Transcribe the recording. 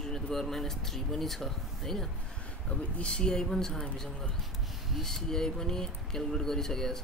10 to power -3 पनि छ, होइन? अब इसिआई पनि छ हामीसँग। इसिआई पनि क्यालकुलेट गरिसकेको छ।